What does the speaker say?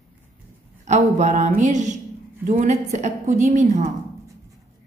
أو برامج دون التأكد منها.